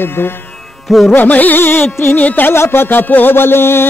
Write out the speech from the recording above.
పూర్వమైత్రిని తలపకపోవలే.